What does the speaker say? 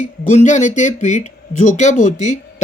गुंजाने ते पीठ झोक्याभोवती.